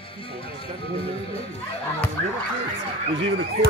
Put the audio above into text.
When they were little kids. There's even a court.